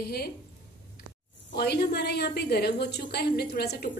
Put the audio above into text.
हैं। ऑयल हमारा यहाँ पे गर्म हो चुका है। हमने थोड़ा सा टुकड़ा